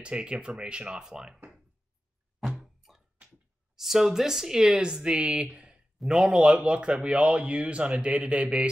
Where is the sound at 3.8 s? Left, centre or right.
Centre.